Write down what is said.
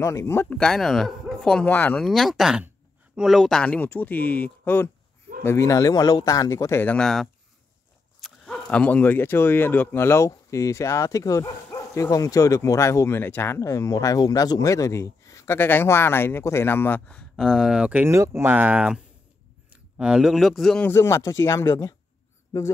Nó lại mất cái là form hoa nó nhanh tàn. Nhưng mà lâu tàn đi một chút thì hơn. Bởi vì là nếu mà lâu tàn thì có thể rằng là mọi người sẽ chơi được lâu thì sẽ thích hơn, chứ không chơi được một hai hôm thì lại chán. Một hai hôm đã rụng hết rồi thì các cái cánh hoa này có thể làm cái nước mà nước dưỡng mặt cho chị em được nhé. Nước dưỡng.